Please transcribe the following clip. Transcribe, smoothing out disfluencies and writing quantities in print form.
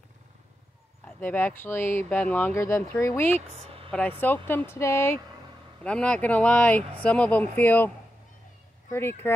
They've actually been longer than 3 weeks, but I soaked them today. But I'm not gonna lie, some of them feel pretty crappy.